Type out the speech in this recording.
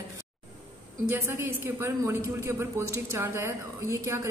जैसा कि इसके ऊपर मॉलिक्यूल के ऊपर पॉजिटिव चार्ज आया, ये क्या